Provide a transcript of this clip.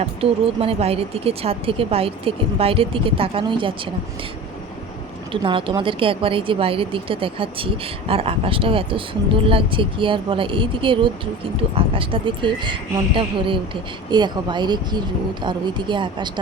এত রোদ, মানে বাইরের দিকে ছাদ থেকে বাইরের দিকে তাকানোই যাচ্ছে না। তো দাঁড়াও, তোমাদেরকে একবার এই যে বাইরের দিকটা দেখাচ্ছি। আর আকাশটাও এত সুন্দর লাগছে কি আর বলা। এইদিকে রোদ্রু, কিন্তু আকাশটা দেখে মনটা ভরে ওঠে। এই দেখো বাইরে কি রোদ আর ওইদিকে আকাশটা।